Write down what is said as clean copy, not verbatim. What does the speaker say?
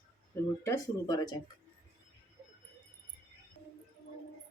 রুটিটা শুরু করা যাক।